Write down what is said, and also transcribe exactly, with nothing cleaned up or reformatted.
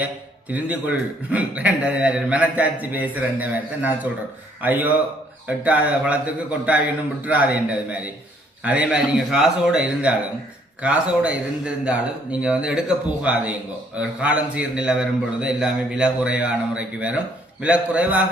திருந்திக் கொள் மாதிரி மனச்சாட்சி பேசுகிற மாதிரி தான் நான் சொல்கிறேன். ஐயோ எட்டாத பழத்துக்கு கொட்டாவி இன்னும் விட்டுறாதேன்றது மாதிரி. அதே மாதிரி நீங்கள் காசோடு இருந்தாலும் காசோட இருந்திருந்தாலும் நீங்கள் வந்து எடுக்க போகாதீங்கோ. ஒரு காலம் சீர்நிலை வரும் பொழுது எல்லாமே விலை குறைவான முறைக்கு வரும். விலை குறைவாக.